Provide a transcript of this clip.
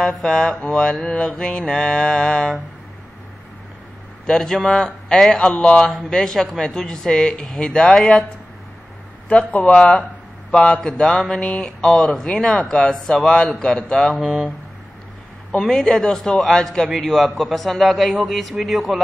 वल-गिना। तर्जुमा: ऐ अल्लाह, बेशक मैं तुझसे हिदायत, तक़वा, पाक दामनी और गिना का सवाल करता हूँ। उम्मीद है दोस्तों आज का वीडियो आपको पसंद आ गई होगी। इस वीडियो को।